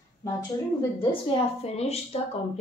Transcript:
Now children, with this we have finished the